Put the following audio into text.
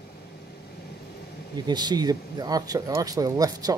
You can see it actually lifts up.